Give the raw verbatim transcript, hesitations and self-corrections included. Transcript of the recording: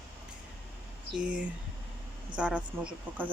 І зараз можу показати.